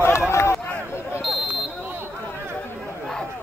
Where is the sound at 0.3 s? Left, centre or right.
Left.